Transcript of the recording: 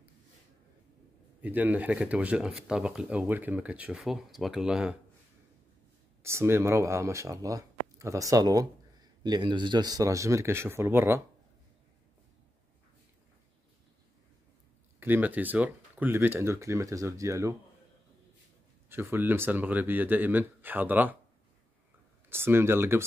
إذا حنا كنتواجدوا الآن في الطابق الأول كما كتشوفوا، تبارك الله تصميم روعه ما شاء الله. هذا صالون اللي عنده زجاج السراجم اللي كنشوفوا لبرا، climatiseur، كل بيت عنده ال climatiseur ديالو. شوفوا اللمسة المغربية دائما حاضره، التصميم ديال القبص.